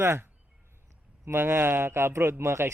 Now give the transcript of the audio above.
Na mga ka-abroad, mga ka.